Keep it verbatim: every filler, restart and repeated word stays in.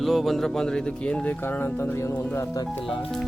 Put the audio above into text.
ಎಲ್ಲೋ ಬಂದ್ರಪ್ಪ ಅಂದ್ರೆ ಇದಕ್ಕೆ ಏನಿದೆ ಕಾರಣ ಅಂತಂದ್ರೆ ಏನೋ ಒಂದು ಅರ್ಥ ಆಗ್ತಿಲ್ಲ.